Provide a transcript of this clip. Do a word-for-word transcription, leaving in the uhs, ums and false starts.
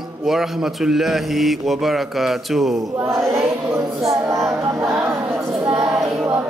Wa rahmatullahi wa barakatuh. Wa alaikum salam wa rahmatullahi wa.